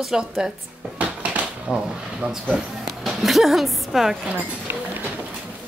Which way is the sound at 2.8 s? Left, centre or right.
Centre.